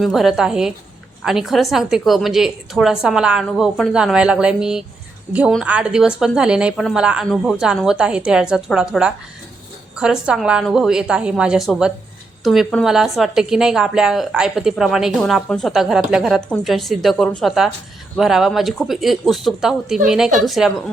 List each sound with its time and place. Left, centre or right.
0.0 s a woman's voice: centre